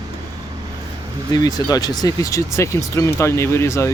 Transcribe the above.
Дивіться далі. Це якийсь цех інструментальний, вирізають.